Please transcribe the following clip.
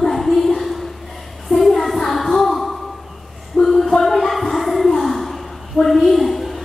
แบบนี้นะ สัญญาสามข้อ มึงเป็นคนไม่รักษาสัญญา วันนี้แหละ